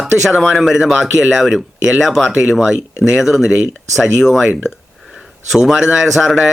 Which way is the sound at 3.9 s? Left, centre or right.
Centre.